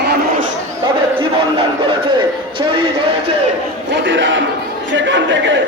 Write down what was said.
মানুষ তাদের জীবন দান করেছে, শহীদ হয়েছে। ক্ষুদিরাম সেখান থেকে।